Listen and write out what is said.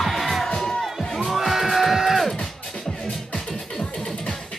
Due!